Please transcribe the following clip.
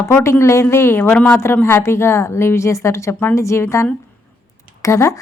Supporting లేనిది ఎవరు మాత్రం హ్యాపీగా లివ్ చేస్తారు చెప్పండి జీవితాన్ని కదా.